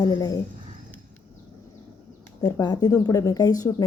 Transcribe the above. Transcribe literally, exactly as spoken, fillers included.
झालेलं आहे. तर पहा, तिथून पुढे मी काही शूट नाही.